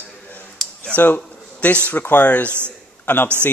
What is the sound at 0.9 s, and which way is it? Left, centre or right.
Speech, left.